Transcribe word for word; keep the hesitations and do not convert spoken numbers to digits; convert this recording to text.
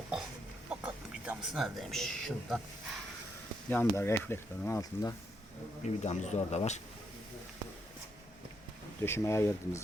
Bakalım vidamız neredeymiş? Şurada. Yanında reflektörün altında bir vidamız da orada var. Döşemeye ayırdığımız.